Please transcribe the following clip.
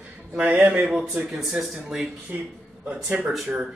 And I am able to consistently keep a temperature.